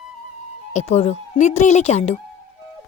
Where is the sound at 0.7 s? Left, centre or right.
Centre.